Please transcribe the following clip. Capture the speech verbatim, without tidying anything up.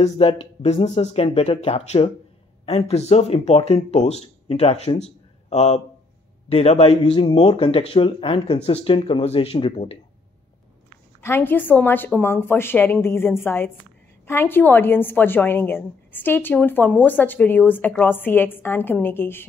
Is that businesses can better capture and preserve important post interactions uh, data by using more contextual and consistent conversation reporting. Thank you so much, Umang, for sharing these insights. Thank you, audience, for joining in. Stay tuned for more such videos across C X and communication.